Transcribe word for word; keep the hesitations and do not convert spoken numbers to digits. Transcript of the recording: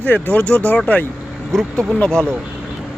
যে ধৈর্য ধরাটাই গুরুত্বপূর্ণ ভালো।